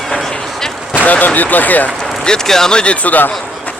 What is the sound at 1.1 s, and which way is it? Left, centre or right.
Speech, left.